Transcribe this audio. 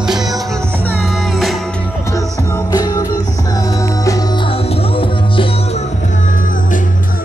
Feel the same. Just don't feel the same. I know what you're about.